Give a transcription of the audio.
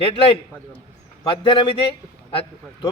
Dead line 18.